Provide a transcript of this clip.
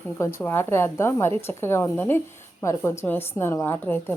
ఇంకొంచెం వాటర్ వేద్దాం, మరీ చిక్కగా ఉందని మరి కొంచెం వేస్తున్నాను వాటర్ అయితే.